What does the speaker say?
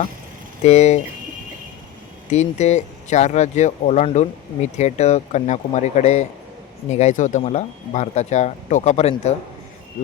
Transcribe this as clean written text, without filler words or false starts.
ते 3 ते 4 राज्य ओलांडून मी थेट कन्याकुमारीकडे निघायचं होतं मला, भारताच्या टोकापर्यंत.